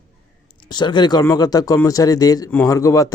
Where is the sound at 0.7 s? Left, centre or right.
Centre.